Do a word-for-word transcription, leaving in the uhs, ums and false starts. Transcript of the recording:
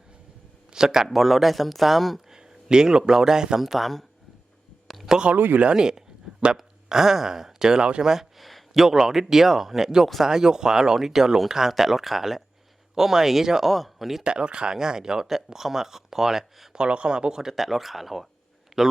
สกัดบอลเราได้ซ้ำๆเลี้ยงหลบเราได้ซ้ำๆเพราะเขารู้อยู่แล้วนี่ แบบอ่าเจอเราใช่ไหม โยกหลอกนิดเดียวเนี่ยโยกซ้ายโยกขวาหลอกนิดเดียวหลงทางแตะลอดขาแล้ว โอ้มาอย่างงี้ใช่ไหมอ๋อวันนี้แตะลอดขาง่ายเดี๋ยวแตะเข้ามาพออะไรพอเราเข้ามาปุ๊บเขาจะแตะลอดขาเราอะ เรา